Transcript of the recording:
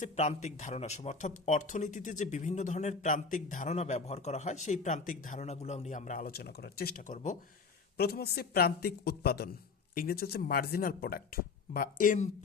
প্রান্তিক ধারণা সমূহ, অর্থাৎ অর্থনীতিতে যে বিভিন্ন ধরনের প্রান্তিক ধারণা ব্যবহার করা হয় সেই প্রান্তিক ধারণাগুলো নিয়ে আমরা আলোচনা করার চেষ্টা করব। প্রথম হচ্ছে প্রান্তিক উৎপাদন, ইংরেজি হচ্ছে মার্জিনাল প্রোডাক্ট বা MP।